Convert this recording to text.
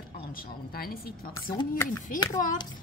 Anschauen. Deine Situation hier im Februar.